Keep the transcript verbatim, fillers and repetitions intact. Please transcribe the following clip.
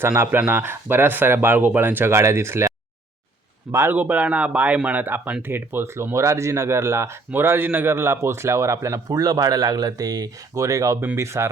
असताना आपल्याला बऱ्याच साऱ्या बाळगोपाळांच्या गाड्या दिसल्या. बाळगोपाळांना बाय म्हणत आपण थेट पोचलो मोरारजी नगरला. मोरारजी नगरला पोचल्यावर आपल्याला पुढलं भाडं लागलं ते गोरेगाव बिंबिसार.